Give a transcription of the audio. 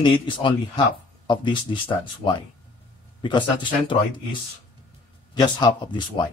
Need is only half of this distance, y, because that centroid is just half of this y.